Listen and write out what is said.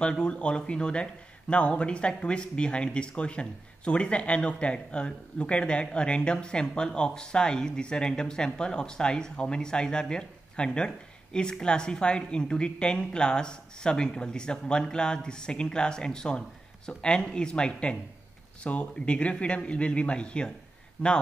Rule, all of you know that. Now what is the twist behind this question? So what is the n of that? Look at that, a random sample of size, this is a random sample of size, how many size are there? 100, is classified into the 10 class subinterval. This is of one class, this is second class, and so on. So n is my 10. So degree of freedom will be my here. Now